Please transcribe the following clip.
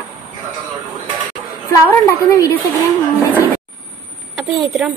Flower ഉണ്ടാക്കുന്ന വീഡിയോസൊക്കെ ഞാൻ മുന്നേ ചെയ്തു. അപ്പോൾ ഞാൻ ഇത്രയും.